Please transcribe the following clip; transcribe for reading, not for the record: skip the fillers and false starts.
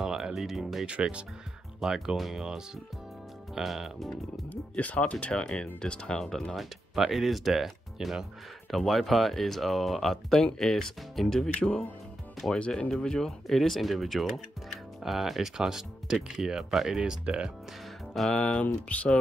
Kind of LED matrix light going on. It's hard to tell in this time of the night, but it is there, you know. The wiper is, I think is individual, or is it individual? It is individual. It can't stick here, but it is there. So.